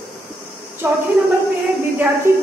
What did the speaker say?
चौथे नंबर पे है विद्यार्थी।